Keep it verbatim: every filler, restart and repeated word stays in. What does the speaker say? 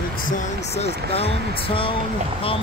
Big sign says downtown.